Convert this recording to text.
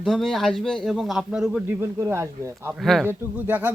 মাধ্যমে আসবে এবং আপনার উপর ডিপেন্ড করে আসবে। আপনি যেটুকু দেখাবেন।